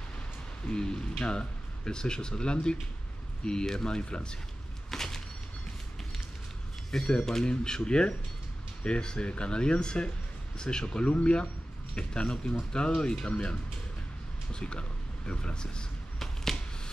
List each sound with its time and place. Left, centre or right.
0.7 s speech: left
4.9 s a sound: centre
6.9 s speech: centre